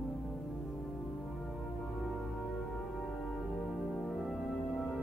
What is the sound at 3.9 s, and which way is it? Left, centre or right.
Music, left.